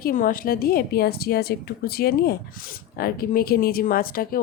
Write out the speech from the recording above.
কি মশলা দিয়ে পেঁয়াজ টিয়াজ একটু কুচিয়ে নিয়ে আর কি মেখে নিয়েছি মাছটাকে।